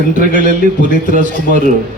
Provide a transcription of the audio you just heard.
ಸೆಂಟರ್ಗಳಲ್ಲಿ Puneeth Rajkumar.